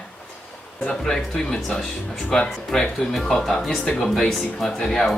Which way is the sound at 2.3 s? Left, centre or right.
Centre.